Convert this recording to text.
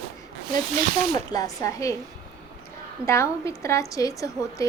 गझलेचा मतला असा आहे. डाव मित्राचेच होते.